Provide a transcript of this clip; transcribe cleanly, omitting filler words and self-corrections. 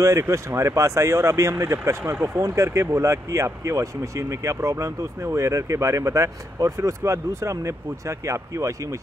जो है रिक्वेस्ट हमारे पास आई और अभी हमने जब कस्टमर को फ़ोन करके बोला कि आपकी वॉशिंग मशीन में क्या प्रॉब्लम, तो उसने वो एरर के बारे में बताया। और फिर उसके बाद दूसरा हमने पूछा कि आपकी वॉशिंग मशीन।